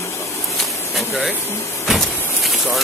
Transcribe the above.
Okay. Sorry.